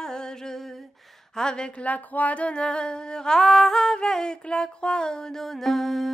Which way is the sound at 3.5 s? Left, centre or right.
Centre.